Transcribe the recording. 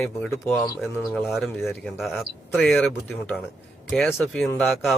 വീട് പോവാം എന്ന് നിങ്ങൾ ആരും വിചാരിക്കേണ്ട. അത്രയേറെ ബുദ്ധിമുട്ടാണ്. KSFE ഉണ്ടാക്കാൻ.